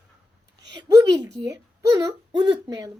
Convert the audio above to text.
Bu bilgiyi, bunu unutmayalım.